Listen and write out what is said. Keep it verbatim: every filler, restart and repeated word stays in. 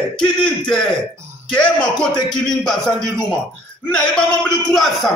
Kini tɛ k'e mako tɛ kini gbansan di lu ma. Na i b'a mɔbili kura san.